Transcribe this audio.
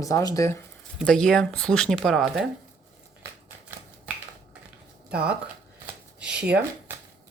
Завжди дає слушні поради. Так, ще.